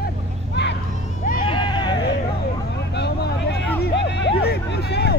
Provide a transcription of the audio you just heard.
Calma, deixa o Felipe. Felipe, no chão.